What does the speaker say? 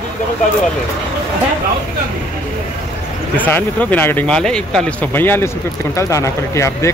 किसान मित्रों, बिना कटिंग माल है, 4142 रुपये प्रति क्विंटल। दाना क्वालिटी आप देख।